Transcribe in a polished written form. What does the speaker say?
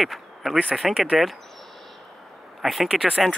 At least I think it did. I think it just entered.